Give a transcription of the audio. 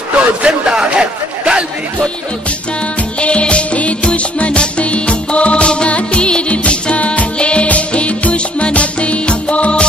जिंदा है, कल भी भुट्टो। दुश्मन।